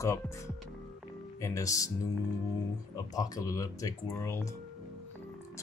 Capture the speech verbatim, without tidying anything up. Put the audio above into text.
Up in this new apocalyptic world.